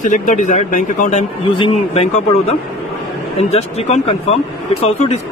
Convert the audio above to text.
Select the desired bank account. I'm using Bank of Baroda and just click on confirm. It's also